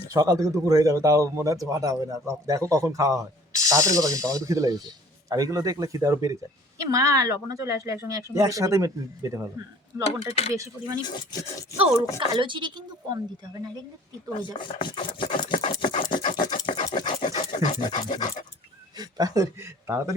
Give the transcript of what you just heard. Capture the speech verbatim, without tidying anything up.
সকাল থেকে দুপুর হয়ে যাবে, তাও মনে হচ্ছে ফাটা হবে না। দেখো কখন খাওয়া হয়, তাড়াতাড়ি কথা কিন্তু আমার তো খিদে লেগেছে। আর এগুলো দেখলে খিদে আরো বেড়ে যায়। এ মা, লবণও চলে আসলো একসঙ্গে একসঙ্গে বেটে একসাথে মেট- বেটে ফেলো। হুম, লবণটা একটু বেশি পরিমাণে। ও কালো জিরে কিন্তু কম দিতে হবে, নাহলে কিন্তু তিতো হয়ে যাবে। তাড়াতাড়ি তাড়াতাড়ি।